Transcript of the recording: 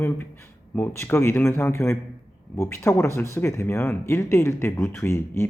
뭐 직각 이등변 삼각형의 뭐 피타고라스를 쓰게 되면 1대1대 루트 2, 이